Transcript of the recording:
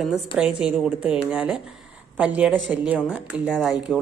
ഒന്ന് സ്പ്രേ ചെയ്ത് കൊടുത്തു കഴിഞ്ഞാൽ പല്ലിയുടെ ശല്യം അങ്ങ് ഇല്ലാതായിക്കോളും.